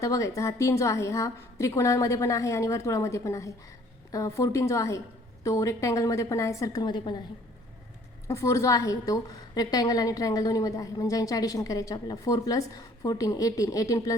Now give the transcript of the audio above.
आता बघायचं, हा 3 जो आहे हा त्रिकोणामध्ये पण आहे आणि वर्तुळामध्ये पण आहे. 14 जो आहे तो रेक्टँगलमध्ये पण आहे, सर्कलमध्ये पण आहे. 4 जो आहे तो रेक्टँगल आणि ट्रायंगल दोन्हीमध्ये आहे. म्हणजे यांची ॲडिशन करायची आपल्याला. 4 plus 14 18, 18 plus.